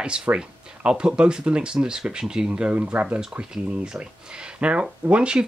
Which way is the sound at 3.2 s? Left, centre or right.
Centre.